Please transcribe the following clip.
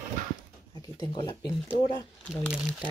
Aquí tengo la pintura. Voy a untar.